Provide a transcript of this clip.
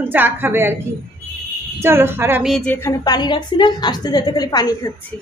চা খাবে আর কি। চলো, আর আমি এই যে এখানে পানি রাখছি না, আসতে যেতে খালি পানি খাচ্ছি।